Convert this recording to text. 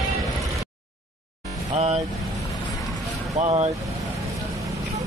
5, 5.